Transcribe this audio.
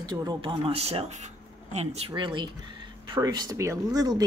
Do it all by myself, and it's really proves to be a little bit.